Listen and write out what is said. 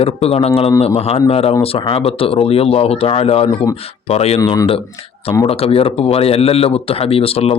വിയർപ്പ് കണങ്ങളെന്ന് മഹാന്മാരാകുന്ന സ്വഹാബത്ത് റളിയല്ലാഹു തആല അൻഹും പറയുന്നുണ്ട്. നമ്മുടെയൊക്കെ വിയർപ്പ് പോലെയല്ലല്ലോ മുത്ത് ഹബീബ്.